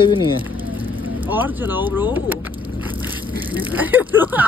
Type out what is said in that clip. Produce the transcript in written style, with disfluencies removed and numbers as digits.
भी नहीं है। और चलाओ ब्रो।